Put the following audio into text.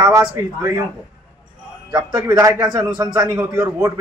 आवास के हितग्राहियों को जब तक विधायक यहाँ से अनुशंसा नहीं होती और वोट।